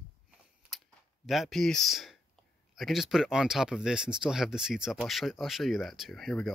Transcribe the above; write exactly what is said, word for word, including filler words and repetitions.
That piece, I can just put it on top of this and still have the seats up. I'll show, I'll show you that too. Here we go.